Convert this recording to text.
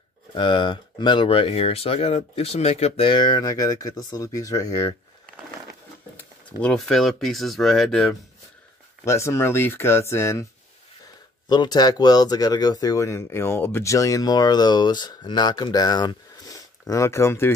metal right here. So I got to do some makeup there, and I got to cut this little piece right here. Little filler pieces where I had to let some relief cuts in. Little tack welds I got to go through and, you know, a bajillion more of those and knock them down. And then I'll come through.